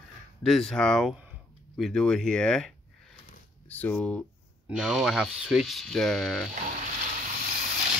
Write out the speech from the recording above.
This is how we do it here. So now I have switched the